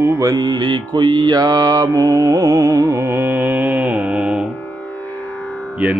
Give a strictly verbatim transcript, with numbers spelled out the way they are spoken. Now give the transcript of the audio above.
வல்லி கொய்யாமோ. என்.